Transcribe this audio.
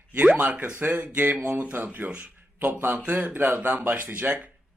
Yeni markası Game On'u tanıtıyor. Toplantı birazdan başlayacak.